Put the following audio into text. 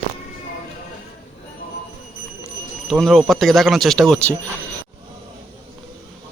তো বন্ধুরা, ওপার থেকে দেখানোর চেষ্টা করছি।